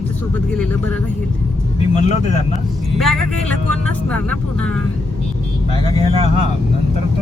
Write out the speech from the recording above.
सोबत गेलेलं बरं राहील. मी म्हणलं होतं त्यांना की बॅगा घ्यायला कोण नसणार ना पुन्हा. बॅगा घ्यायला, हा, नंतर.